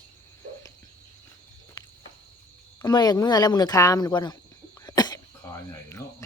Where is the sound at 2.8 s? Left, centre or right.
Centre.